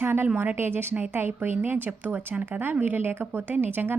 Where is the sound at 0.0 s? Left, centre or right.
Right.